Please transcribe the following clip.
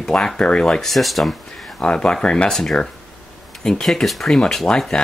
BlackBerry-like system, BlackBerry Messenger. And Kik is pretty much like that.